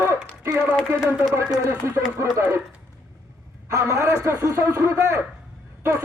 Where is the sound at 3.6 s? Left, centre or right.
Right.